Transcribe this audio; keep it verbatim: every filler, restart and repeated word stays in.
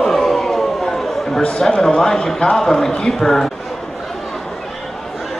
Number seven, Elijah Cobb on the keeper.